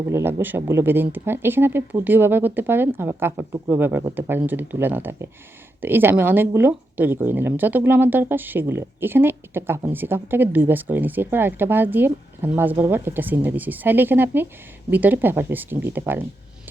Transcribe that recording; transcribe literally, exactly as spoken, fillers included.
লাগবে সবগুলো বেঁধে নিতে পারেন। এখানে আপনি পুঁতিও ব্যবহার করতে পারেন, আবার কাপড় টুকরো ব্যবহার করতে পারেন যদি তুলে না থাকে। তো এই যে আমি অনেকগুলো তৈরি করে নিলাম, যতগুলো আমার দরকার সেগুলো। এখানে একটা কাপড় নিচ্ছি, কাপড়টাকে দুই ভাঁজ করে নিচ্ছি। এরপর আরেকটা ভাঁজ দিয়ে এখানে মাঝ বরাবর একটা চিহ্ন দিচ্ছি। চাইলে এখানে আপনি ভিতরে পেপার পেস্টিং দিতে পারেন।